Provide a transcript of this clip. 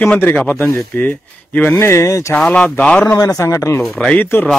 ముఖ్యమంత్రికి అబద్ధం చెప్పి, ఇవన్నీ చాలా దారుణమైన సంఘటనలు. రైతు.